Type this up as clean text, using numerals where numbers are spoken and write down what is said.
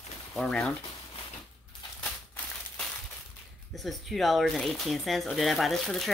Or round. This was $2.18. Oh, did I buy this for the